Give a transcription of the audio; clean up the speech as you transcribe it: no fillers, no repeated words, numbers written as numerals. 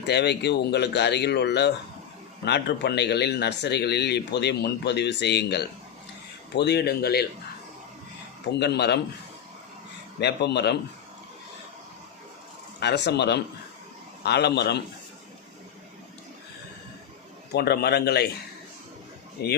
தேவைக்கு உங்களுக்கு அருகில் உள்ள நாற்றுப் பண்ணைகளில், நர்சரிகளில் இப்போதே முன்பதிவு செய்யுங்கள். பொது இடங்களில் புங்கன் மரம், வேப்ப மரம், அரச மரம், ஆலமரம் போன்ற மரங்களை.